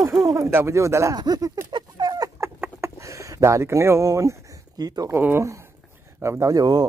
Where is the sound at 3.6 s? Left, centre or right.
Right.